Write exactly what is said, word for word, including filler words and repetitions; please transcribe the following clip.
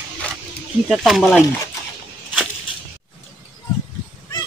Kita tambah lagi.